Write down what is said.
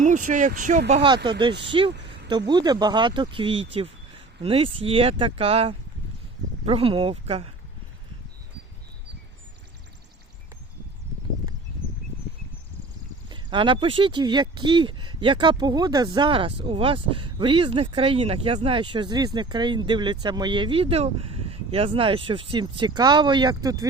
Тому що якщо багато дощів, то буде багато квітів. В них є така промовка. А напишіть, яка погода зараз у вас в різних країнах. Я знаю, що з різних країн дивляться моє відео. Я знаю, що всім цікаво, як тут.